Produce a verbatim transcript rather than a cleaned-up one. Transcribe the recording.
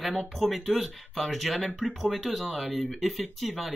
Vraiment prometteuse, enfin je dirais même plus prometteuse, hein, elle est effective, hein, elle